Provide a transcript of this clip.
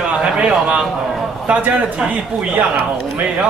还没有吗？大家的体力不一样啊，我们也要。